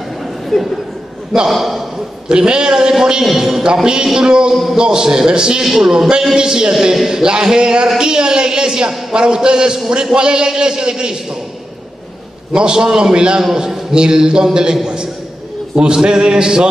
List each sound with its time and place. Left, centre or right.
0.5 s a man's voice: centre
2.2 s a man's voice: right
5.6 s a man's voice: centre
5.9 s a man's voice: centre
12.5 s a man's voice: centre